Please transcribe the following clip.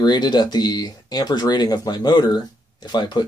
Rated at the amperage rating of my motor, if I put